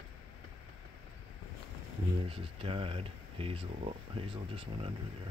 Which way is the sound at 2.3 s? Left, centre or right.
Centre.